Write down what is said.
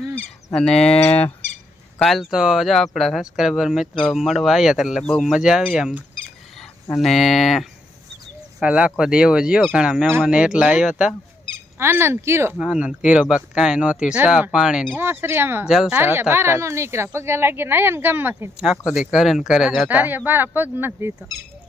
અને કાલ તો જો આપણા સબસ્ક્રાઈબર મિત્રો મળવા આવ્યા હતા એટલે બહુ મજા આવી એમ. અને કાલ આખો દી એવો જ્યો, ઘણા મહેમાન એટલા આવ્યા હતા. આનંદ કર્યો, આનંદ કર્યો, બાકી કાંઈ નહોતી, ચા પાણી જલસા હતા. બારા નો નીકળ્યા, પગે લાગીને આયા ને ગામમાંથી. આખો દી ઘરે ને ઘરે જ હતા. બારા પગ નથી દીધો.